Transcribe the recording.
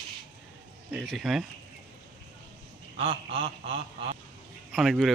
এই যেখানে অনেক দূরে।